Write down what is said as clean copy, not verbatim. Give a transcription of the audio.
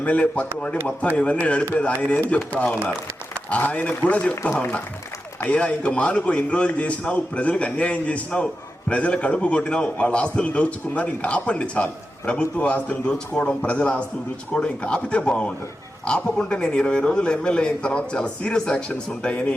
MLA పక్క నుండి మొత్తం ఇవన్నీ నడిపేది ఆయనే అని చెప్తా ఉన్నారు. ఆయనకు కూడా చెప్తా ఉన్నా, అయ్యా ఇంకా మానుకో, ఇన్ని రోజులు చేసినావు, ప్రజలకు అన్యాయం చేసినావు, ప్రజల కడుపు కొట్టినావు, వాళ్ళ ఆస్తులు దోచుకున్నారు, ఇంకా ఆపండి చాలు. ప్రభుత్వ ఆస్తులు దోచుకోవడం, ప్రజల ఆస్తులు దోచుకోవడం ఇంకా ఆపితే బాగుంటుంది. ఆపకుంటే నేను 20 రోజులు ఎమ్మెల్యే అయిన తర్వాత చాలా సీరియస్ యాక్షన్స్ ఉంటాయని.